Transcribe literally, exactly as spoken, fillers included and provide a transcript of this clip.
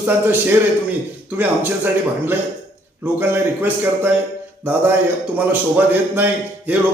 हिंदुस्थानचा शेर आहे तुम्ही. तुम्ही आमच्यासाठी भांडले, लोकांना रिक्वेस्ट करताय, दादा, हे तुम्हाला शोभा देत नाही हे लोक.